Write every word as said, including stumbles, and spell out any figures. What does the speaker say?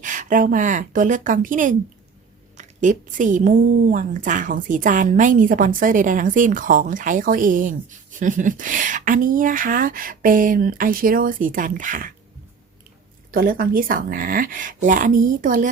เรามาตัวเลือกกองที่หนึ่ง ลิปสีม่วงจากของศรีจันทร์ไม่มีสปอนเซอร์ใดๆทั้งสิ้นของใช้เขาเอง อันนี้นะคะเป็นอายแชโดว์ศรีจันทร์ค่ะ ตัวเลือกกองที่สองนะ และอันนี้ตัวเลือก